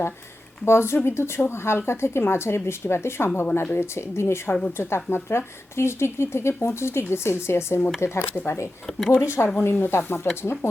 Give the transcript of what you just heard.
বজ্রবিদ্যুৎ সহ হালকা থেকে মাঝারি বৃষ্টিপাতের সম্ভাবনা রয়েছে। দিনের সর্বোচ্চ তাপমাত্রা 30 ডিগ্রি থেকে 25 ডিগ্রি সেলসিয়াসের মধ্যে থাকতে পারে। ভোরে সর্বনিম্ন তাপমাত্রা ছিল।